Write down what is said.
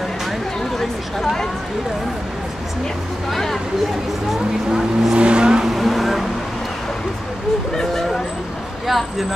Main-Trudering, ich schreibe mal ein T dahin, damit wir das wissen. Ja. Ihr